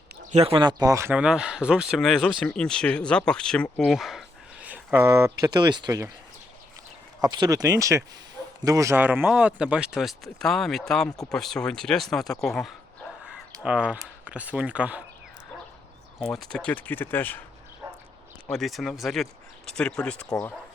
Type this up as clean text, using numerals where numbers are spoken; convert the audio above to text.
Як вона пахне, вона зовсім, в неї зовсім інший запах, чим у п'ятилистої. Абсолютно інший. Дуже ароматна, бачите, ось там і там купа всього інтересного такого. Красунька. От такі от квіти теж. О, дивіться, ну, взагалі чотирипелюсткова.